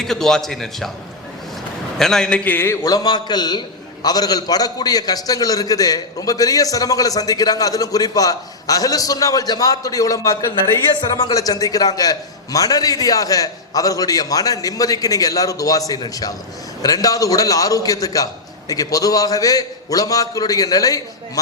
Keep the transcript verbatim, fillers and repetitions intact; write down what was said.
துவா செய்யணும் இன்ஷா அல்லாஹ். ஏன்னா இன்னைக்கு உலமாக்கள் அவர்கள் படக்கூடிய கஷ்டங்கள் இருக்குது, ரொம்ப பெரிய சிரமங்களை சந்திக்கிறாங்க. அதிலும் குறிப்பா அஹ்லு சுன்னா வல் ஜமாத்துடைய உலமாக்கள் நிறைய சிரமங்களை சந்திக்கிறாங்க மன ரீதியாக. அவர்களுடைய மன நிம்மதிக்கு நீங்க எல்லாரும் துவா செய்யணும் இன்ஷா அல்லாஹ். ரெண்டாவது உடல் ஆரோக்கியத்துக்காக. இன்னைக்கு பொதுவாகவே உலமாக்களுடைய நிலை.